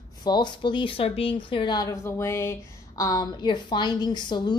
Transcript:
False beliefs are being cleared out of the way. You're finding solutions.